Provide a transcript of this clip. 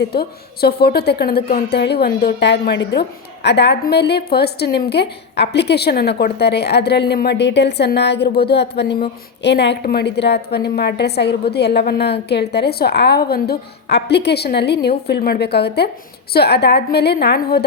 ಇತ್ತು. So photo ತೆಕ್ಕೊಳೋದಕ್ಕೆ ಅಂತ ಹೇಳಿ ಒಂದು ಟ್ಯಾಗ್ ಮಾಡಿದರು. ಅದಾದಮೇಲೆ ಫಸ್ಟ್ ನಿಮಗೆ ಅಪ್ಲಿಕೇಶನನ್ನು ಕೊಡ್ತಾರೆ. ಅದರಲ್ಲಿ ನಿಮ್ಮ ಡೀಟೇಲ್ಸನ್ನು ಆಗಿರ್ಬೋದು ಅಥವಾ ನಿಮ್ಮ ಏನು ಆ್ಯಕ್ಟ್ ಮಾಡಿದ್ದೀರಾ ಅಥವಾ ನಿಮ್ಮ ಅಡ್ರೆಸ್ ಆಗಿರ್ಬೋದು, ಎಲ್ಲವನ್ನು ಕೇಳ್ತಾರೆ. ಸೊ ಆ ಒಂದು ಅಪ್ಲಿಕೇಶನಲ್ಲಿ ನೀವು ಫಿಲ್ ಮಾಡಬೇಕಾಗುತ್ತೆ. ಸೊ ಅದಾದಮೇಲೆ ನಾನು ಹೋದ.